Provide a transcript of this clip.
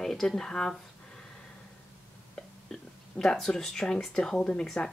I didn't have that sort of strength to hold them exactly.